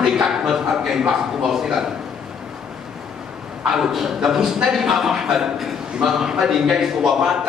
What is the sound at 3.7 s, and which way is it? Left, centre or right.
A man's voice, centre.